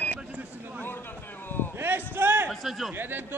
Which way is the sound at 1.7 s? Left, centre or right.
Right.